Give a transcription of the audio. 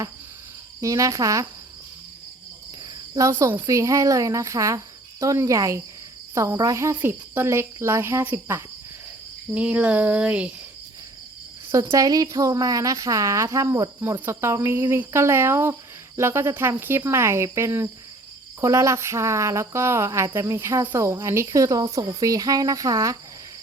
นี่นะคะ เราส่งฟรีให้เลยนะคะ ต้นใหญ่ 250 ต้นเล็ก 150 บาท นี่เลย สนใจรีบโทรมานะคะ ถ้าหมดสต็อกนี้นี่ก็แล้ว เราก็จะทำคลิปใหม่เป็นคนละราคาแล้วก็อาจจะมีค่าส่ง อันนี้คือเราส่งฟรีให้นะคะ